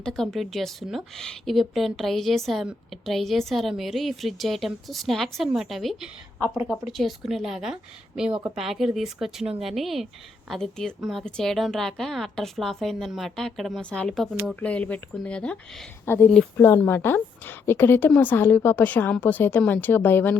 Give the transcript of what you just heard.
Complete చేస్తున్నాం. ఇవి ఎప్పుడైనా ట్రై చేశారా మీరు? ఈ fridge items snacks అనమాట. అవి అప్పటికప్పుడు చేసుకునేలాగా మేము ఒక ప్యాకెట్ తీసుకొచ్చినాం, కానీ అది మాకు చేయడం రాక అట్టర్ ఫ్లాప్ అయిందనమాట. అక్కడ మా సాలిపాప నోట్లో వేలు పెట్టుకుంది కదా, అది లిఫ్ట్లో అనమాట. ఇక్కడైతే మా సాలిపాప షాంపూస్ అయితే మంచిగా బై వన్.